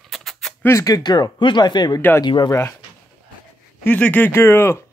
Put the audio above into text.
Who's a good girl? Who's my favorite doggy, Ruh? Who's a good girl?